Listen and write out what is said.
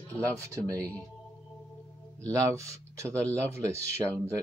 Love to me, love to the loveless shown that.